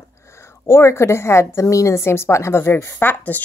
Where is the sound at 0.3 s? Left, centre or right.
Left.